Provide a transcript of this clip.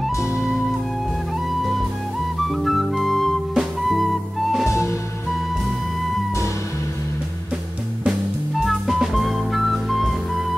(no speech)